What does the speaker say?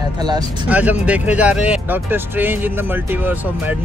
आया था लास्ट। आज हम देखने जा रहे हैं Doctor Strange in the Multiverse of Madness.